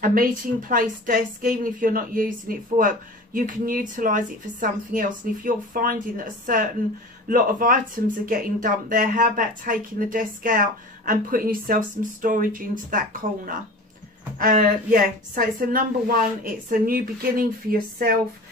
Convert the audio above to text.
A meeting place desk, even if you're not using it for work, you can utilise it for something else. And if you're finding that a certain lot of items are getting dumped there, how about taking the desk out and putting yourself some storage into that corner? Yeah, so it's a number one. It's a new beginning for yourself.